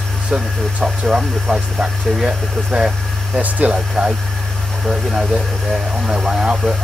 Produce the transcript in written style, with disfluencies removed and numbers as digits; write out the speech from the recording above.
Certainly for the top two. I haven't replaced the back two yet because they're still okay, but you know, they're on their way out. But